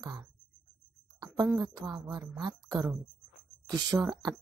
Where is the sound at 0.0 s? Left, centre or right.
Centre.